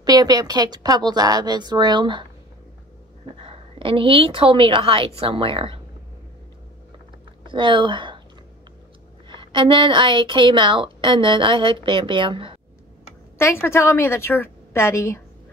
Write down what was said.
BamBam kicked Pebbles out of his room. And he told me to hide somewhere. So, and then I came out, and then I hugged BamBam. Thanks for telling me the truth, Betty.